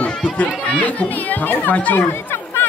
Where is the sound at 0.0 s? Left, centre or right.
Left.